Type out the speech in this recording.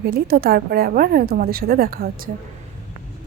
ফেলি। তো তারপরে আবার তোমাদের সাথে দেখা হচ্ছে।